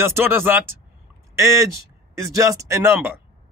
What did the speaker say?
Has taught us that age is just a number.